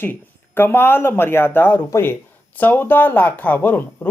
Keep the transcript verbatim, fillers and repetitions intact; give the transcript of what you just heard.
कमाल मर्यादा रुपये चौदा लाखावरून.